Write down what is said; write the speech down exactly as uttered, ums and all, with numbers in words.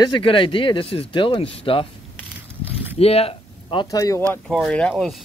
This is a good idea. This is Dylan's stuff. Yeah, I'll tell you what, Corey, that was.